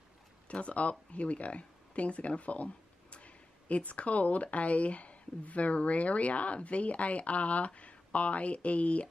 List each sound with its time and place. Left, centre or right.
0.5 s speech: left